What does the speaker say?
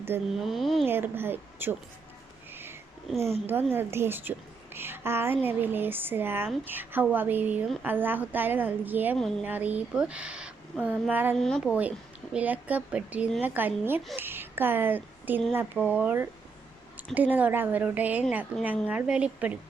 നിർദ്ദേശിച്ചു. ആദം നബി അലൈഹിസ്സലാം ഹവ്വാ ബീവിയും അല്ലാഹു തആല നൽകിയ മുന്നറിയിപ്പ് മറന്നു പോയി. വിലക്കപ്പെട്ടിരുന്ന കനി തിന്നതോടെ അവരുടെ നഗ്നത വെളിപ്പെട്ടു.